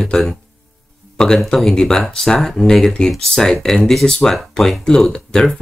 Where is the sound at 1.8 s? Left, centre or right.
Centre.